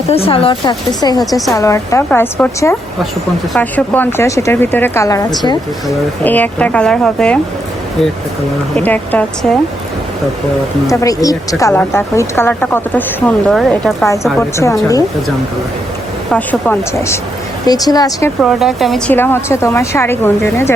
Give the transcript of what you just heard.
তো সালোয়ার থাকতেছে, এই হচ্ছে সালোয়ারটা। প্রাইস পড়ছে 550। 550। এটার ভিতরে কালার আছে, এই একটা কালার হবে, এই একটা কালার হবে, এটা একটা আছে। তারপর আপনার তারপরে ইট কালার, দেখো ইট কালারটা কতটা সুন্দর। এটার প্রাইসও পড়ছে অনলি জাম কালার। 550। এই ছিল আজকের প্রোডাক্ট। আমি ছিলাম হচ্ছে তোমার শাড়ি গুঞ্জনে।